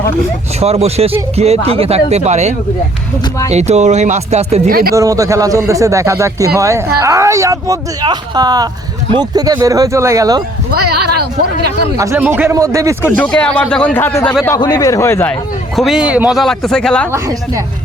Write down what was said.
সর্বশেষ কে টিকে থাকতে পারে। এই তো রহিম আস্তে আস্তে ধীরে ধীরে মতো খেলা চলতেছে, দেখা যাক কি হয়। আহা, মুখ থেকে বের হয়ে চলে গেল। আসলে মুখের মধ্যে বিস্কুট ঢুকে আবার যখন খাতে যাবে তখনই বের হয়ে যায়। খুবই মজা লাগতেছে খেলা।